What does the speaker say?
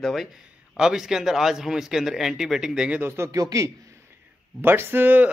दवाई। अब इसके अंदर आज हम इसके अंदर एंटीबायोटिक देंगे दोस्तों, क्योंकि बर्ड्स।